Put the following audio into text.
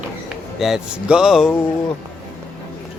Let's go!